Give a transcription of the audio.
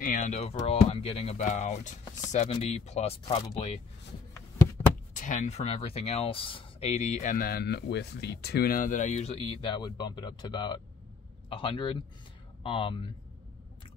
And overall, I'm getting about 70 plus probably 10 from everything else, 80, and then with the tuna that I usually eat, that would bump it up to about 100.